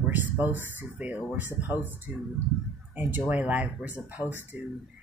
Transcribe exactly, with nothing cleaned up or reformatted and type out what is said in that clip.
We're supposed to feel. We're supposed to enjoy life. We're supposed to